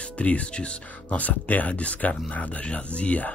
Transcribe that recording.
Tristes, nossa terra descarnada jazia.